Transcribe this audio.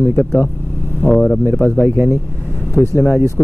Meetup था और अब मेरे पास बाइक है नहीं, तो इसलिए मैं आज इसको।